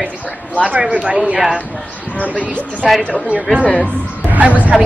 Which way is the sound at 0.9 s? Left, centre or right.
Right.